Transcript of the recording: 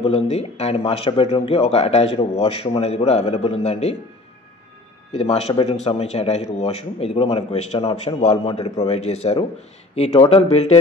ఉంది. And master బెడ్రూమ్కి ఒక అటాచ్డ్ వాష్రూమ్ అనేది కూడా అవైలబుల్ ఉందండి. ఇది మాస్టర్ బెడ్రూమ్కి సంబంధించిన అటాచ్డ్ వాష్రూమ్. ఇది కూడా మనకు western option, wall mounted provide చేశారు. ఈ టోటల్ బిల్ట్.